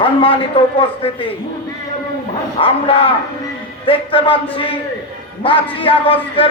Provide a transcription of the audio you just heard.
সম্মানিত উপস্থিতি, আমরা দেখতে পাচ্ছি 5ই আগস্টের।